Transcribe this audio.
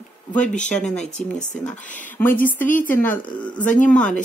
Вы обещали найти мне сына. Мы действительно занимались.